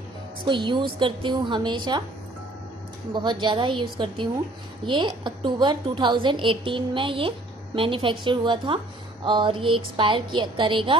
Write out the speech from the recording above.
इसको यूज़ करती हूँ हमेशा, बहुत ज़्यादा यूज़ करती हूँ। ये अक्टूबर 2018 में ये मैन्युफैक्चर हुआ था और ये एक्सपायर करेगा।